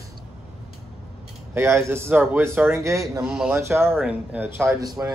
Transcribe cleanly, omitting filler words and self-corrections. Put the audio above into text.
Hey guys, this is our wood starting gate, and I'm on my lunch hour, and Chai just went